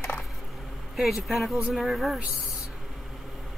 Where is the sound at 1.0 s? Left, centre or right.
Centre.